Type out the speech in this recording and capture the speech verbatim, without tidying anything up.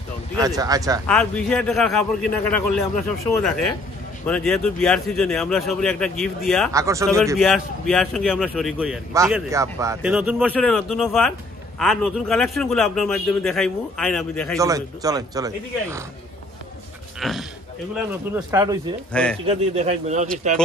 ঠিক আছে। আচ্ছা আচ্ছা। আর বিশ হাজার টাকার কাপড় কেনাকাটা করলে আমরা সবসময় দেখে, মানে যেহেতু বিয়ার সিজনে আমরা সবাই একটা গিফট দিয়া সবার আকর্ষণীয় gift। বিয়ার বিয়ার সঙ্গে আমরা শরিক হই আর কি, ঠিক আছে। বাহ, क्या बात। তো নতুন বছরে নতুন অফার আর নতুন কালেকশন গুলো আপনার মাধ্যমে দেখাইমু। আইন আমি দেখাই চলেন চলেন চলেন। এদিকে আইন। এগুলা নতুন স্টার্ট হইছে, হ্যাঁ। সেখান থেকে দেখাই, বেনারসি স্টার্ট।